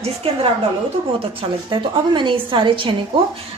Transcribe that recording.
जिसके अंदर आप डालोगे तो बहुत अच्छा लगता है। तो अब मैंने इस सारे छेने को